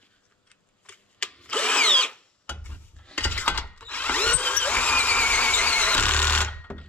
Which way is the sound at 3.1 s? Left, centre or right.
Left.